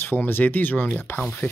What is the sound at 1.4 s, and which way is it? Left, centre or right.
Speech, left.